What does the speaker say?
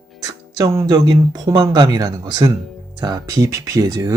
특정적인 포만감이라는 것은, 자, be pp as.